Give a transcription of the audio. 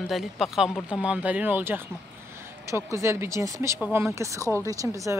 Mandalin. Bakalım burada mandalin olacak mı? Çok güzel bir cinsmiş. Babamınki sık olduğu için bize.